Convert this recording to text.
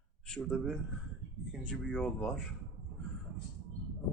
Şurada bir ikinci bir yol var.